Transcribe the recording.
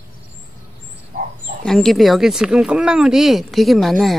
양귀비 여기 지금 꽃망울이 되게 많아요.